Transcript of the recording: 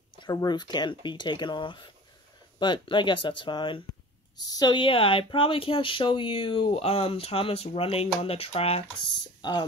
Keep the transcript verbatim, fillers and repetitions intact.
Her roof can't be taken off. But I guess that's fine. So yeah, I probably can't show you um, Thomas running on the tracks. Um,